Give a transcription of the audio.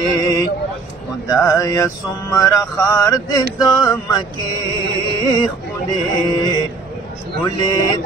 خدای څومره ښار دې د مکې ښکلی ښکلی.